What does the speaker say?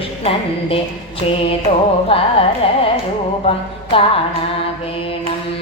കൃഷ്ണന്റെ ചേതോഹര രൂപം കാണാകേണം.